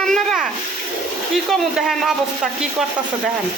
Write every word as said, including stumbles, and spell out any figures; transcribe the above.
আপনারা কি কমু, দেখেন অবস্থা কি করতেছে দেখেন।